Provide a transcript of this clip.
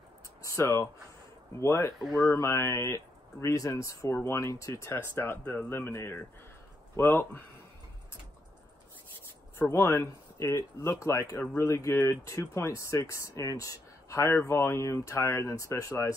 So what were my reasons for wanting to test out the Eliminator? Well, for one, it looked like a really good 2.6 inch higher volume tire than Specialized.